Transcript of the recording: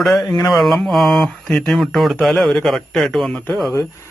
ഇവിടെ ഇങ്ങനെ വെള്ളം തീറ്റയും ഇട്ട് കൊടുത്താൽ അവർ കറക്റ്റായിട്ട് വന്നിട്ട് അത്